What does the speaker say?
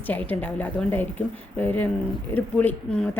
ആയിട്ടുണ്ടാവില്ല. അതുകൊണ്ടായിരിക്കും ഒരു പുളി.